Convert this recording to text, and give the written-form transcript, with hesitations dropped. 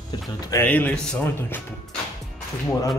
Entretanto, é eleição, então, tipo, vocês moraram.